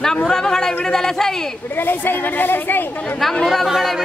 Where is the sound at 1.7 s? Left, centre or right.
Left.